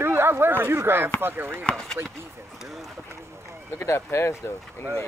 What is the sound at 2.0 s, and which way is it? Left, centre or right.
Speech, right.